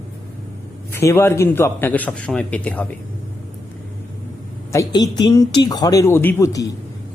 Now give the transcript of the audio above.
Favour কিন্তু আপনাকে সবসময় পেতে হবে। তাই এই তিনটি ঘরের অধিপতি।